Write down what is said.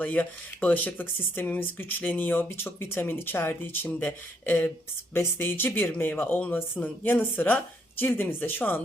Bağışıklık sistemimiz güçleniyor. Birçok vitamin içerdiği için de besleyici bir meyve olmasının yanı sıra cildimizde şu anda.